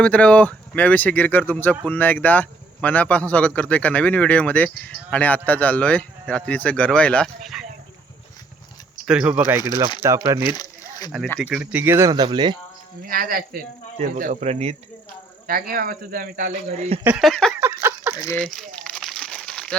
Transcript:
मित्र, मी अभिषेक गिरकर तुमचं पुन्हा एकदा मनापासून स्वागत करतो एका नवीन व्हिडिओमध्ये. आणि आत्ता चाललो आहे रात्रीचं गरवायला. तर हो बघा, इकडे लपता प्रणीत आणि तिकडे तिघे जण आहेत आपले. मी नाही जायचे. ते बघा प्रणीत. जागे बाबा तुझं, आम्ही चालले घरी. जागे.